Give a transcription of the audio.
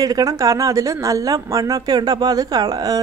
എടുക്കണം, കാരണം അതിൽ നല്ല മണ്ണൊക്കെ ഉണ്ട്. അപ്പോൾ അത്.